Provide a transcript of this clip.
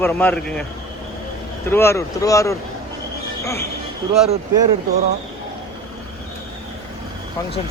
போகிற மாதிரி இருக்குங்க. திருவாரூர் திருவாரூர் திருவாரூர் தேர் எடுத்து வரோம். ஃபங்க்ஷன்.